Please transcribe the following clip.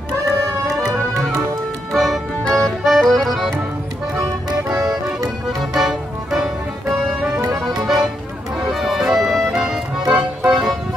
(no speech)